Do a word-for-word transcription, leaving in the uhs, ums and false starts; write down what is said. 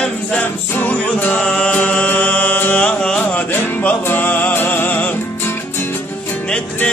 Zemzem suyuna Adem Baba. Netle.